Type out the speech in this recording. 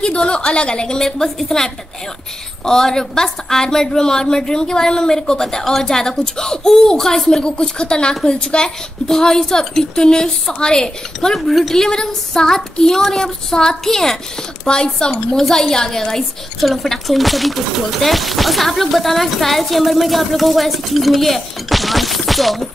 कि दोनों अलग अलग है, मेरे को बस इतना ही पता है। और बस आर्मर ड्रीम के बारे में मेरे को पता है और ज़्यादा कुछ। ओ गाइस मेरे को कुछ खतरनाक मिल चुका है भाई साहब, इतने सारे, मतलब लिटरली मेरे को 7 किए और यहाँ पर 7 ही हैं भाई साहब, मज़ा ही आ गया गाइस। चलो फटाक से इन सभी को खोलते हैं। और आप लोग बताना ट्रायल चेम्बर में क्या आप लोगों को ऐसी चीज़ मिली है भाई साहब।